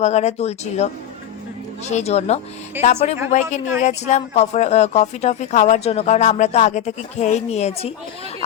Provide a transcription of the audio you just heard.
বাগারা তুলছিল সেই জন্য। তারপরে বুবাইকে নিয়ে গেছিলাম কফি টফি খাওয়ার জন্য, কারণ আমরা তো আগে থেকে খেয়েই নিয়েছি।